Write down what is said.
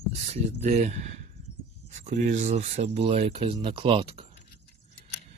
Сліди, скоріш за все, була якась накладка.